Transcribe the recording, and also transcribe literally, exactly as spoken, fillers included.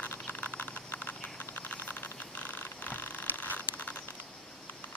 (no speech)